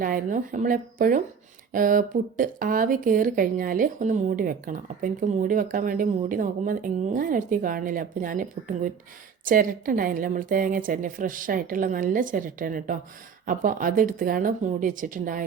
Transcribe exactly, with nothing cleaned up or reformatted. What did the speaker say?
ആയിരുന്നു. നമ്മളെപ്പോഴും പുട്ട് ആവി കയറി കഴിഞ്ഞാൽ ഒന്ന് മൂടി വെക്കണം. അപ്പോൾ എനിക്ക് മൂടി വെക്കാൻ വേണ്ടി മൂടി നോക്കുമ്പോൾ എങ്ങനെ ഒരുത്തി കാണില്ല. അപ്പോൾ ഞാൻ പുട്ടും കുറ്റി ചിരട്ടുണ്ടായിരുന്നില്ല, നമ്മൾ തേങ്ങ ചിരണ്ട ഫ്രഷ് ആയിട്ടുള്ള നല്ല ചിരട്ടയാണ് കേട്ടോ. അപ്പോൾ അതെടുത്തുകാണ് മൂടി വെച്ചിട്ടുണ്ടായിരുന്നു.